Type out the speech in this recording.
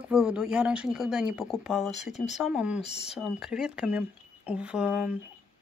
К выводу, я раньше никогда не покупала с этим самым, с креветками в.